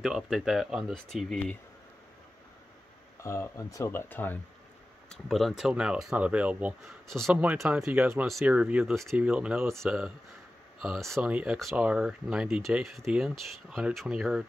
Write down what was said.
To update that on this TV until that time. But until now, it's not available. So some point in time, if you guys want to see a review of this TV, let me know. It's a Sony XR90J 50-inch, 120 Hz.